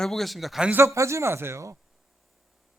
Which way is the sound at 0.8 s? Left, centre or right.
Right.